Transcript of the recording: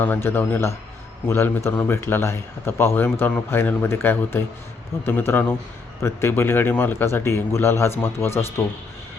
नानांच्या दावणीला गुलाल मित्रांनो भेटलेला आहे. आता पाहूया मित्रांनो फायनलमध्ये काय होतं आहे. परंतु मित्रांनो, प्रत्येक बैलगाडी मालकासाठी गुलाल हाच महत्त्वाचा असतो.